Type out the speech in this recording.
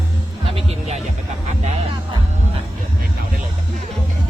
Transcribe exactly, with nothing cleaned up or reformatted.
ถ้าไม่กินอย่าอย่าไปบังคับนะ อ่ะเดี๋ยวไปเตาได้เลยจ้ะ